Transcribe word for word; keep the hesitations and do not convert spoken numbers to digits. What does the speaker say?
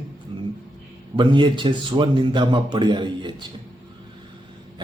બનીએ છીએ, સ્વનિંદામાં પડ્યા રહીએ છીએ.